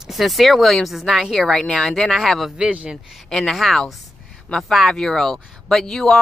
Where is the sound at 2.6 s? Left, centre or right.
Centre.